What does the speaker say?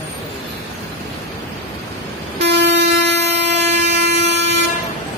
(no speech)